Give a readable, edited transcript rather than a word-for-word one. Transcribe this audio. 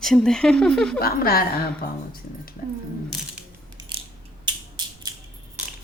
వచ్చింది. పాము రా, పాము వచ్చింది ఇట్లా.